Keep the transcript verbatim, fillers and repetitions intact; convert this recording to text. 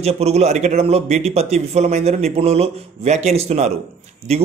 పురుగులు అరికట్టడంలో బీటీ పత్తి విఫలమైందని నిపుణులు వ్యాఖ్యానిస్తున్నారు. దిగు.